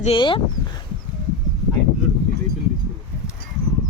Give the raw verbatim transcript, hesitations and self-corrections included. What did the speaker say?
అది.